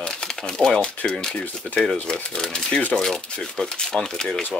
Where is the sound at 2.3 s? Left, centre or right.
Centre.